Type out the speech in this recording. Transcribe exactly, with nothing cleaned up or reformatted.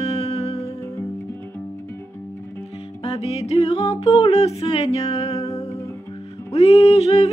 Ma vie durant pour le Seigneur. Oui, je